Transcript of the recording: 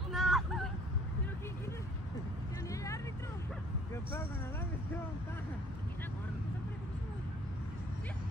No. ¿Pero qué? ¿Qué el árbitro? ¿Qué pedo con el árbitro? ¿Está? Está gordo, está.